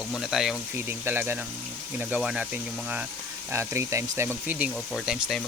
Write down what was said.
Huwag muna tayo mag-feeding talaga ng ginagawa natin yung mga 3 times tayo mag-feeding or 4 times tayo.